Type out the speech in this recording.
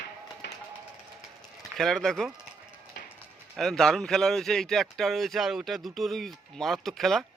খেলাটা দেখো, একদম দারুণ খেলা রয়েছে। এইটা একটা রয়েছে আর ওইটা দুটোরই মারাত্মক খেলা।